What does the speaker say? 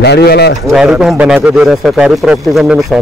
गाड़ी वाला गाड़ी को हम बना के दे रहे हैं, सरकारी प्रॉपर्टी को हमने नुकसान।